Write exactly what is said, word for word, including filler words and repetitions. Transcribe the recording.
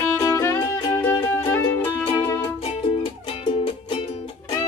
(no speech)